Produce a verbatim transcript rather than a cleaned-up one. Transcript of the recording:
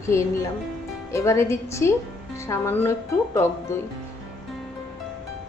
শুকিয়ে নিলাম। এবারে দিচ্ছি সামান্য একটু টক দই।